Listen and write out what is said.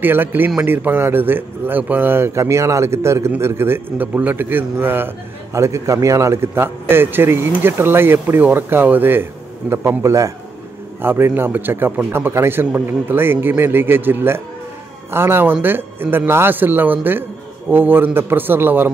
எல்லாம் க்ளீன் பண்ணியிருப்பாங்க. நடுது இப்போ கம்மியான ஆளுக்கு தான் இருக்குது. இந்த புல்லட்டுக்கு இந்த ஆளுக்கு கம்மியான ஆளுக்கு தான். சரி, இன்ஜெக்டர்லாம் எப்படி ஒர்க் ஆகுது இந்த பம்பில் அப்படின்னு நம்ம செக்அப் பண்ணுறோம். நம்ம கனெக்ஷன் பண்ணுறதுல எங்கேயுமே லீக்கேஜ் இல்லை. ஆனால் வந்து இந்த நாசிலில் வந்து ஒவ்வொரு இந்த ப்ரெஷரில் வரும்.